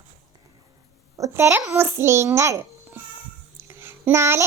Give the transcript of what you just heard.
ഉത്തരം മുസ്ലിങ്ങൾ. 4.